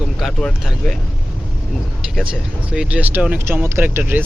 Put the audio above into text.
Cutwork থাকবে, ঠিক আছে। তো এই ড্রেসটা অনেক চমৎকার একটা ড্রেস।